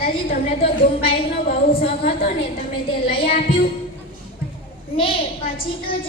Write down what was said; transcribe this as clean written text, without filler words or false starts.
દાદાજી, તમને તો ધૂમ બાઇકનો બહુ શોખ હતો ને, તમે તે લઈ આપ્યું? ને પછી તો.